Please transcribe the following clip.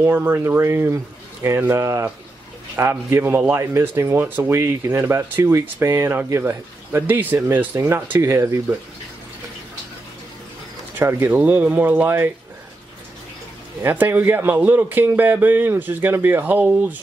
Warmer in the room, and I give them a light misting once a week, and then about 2 week span I'll give a decent misting, not too heavy, but try to get a little bit more light. And I think we got my little king baboon, which is going to be a hold.